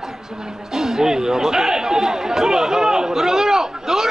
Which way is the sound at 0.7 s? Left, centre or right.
Centre.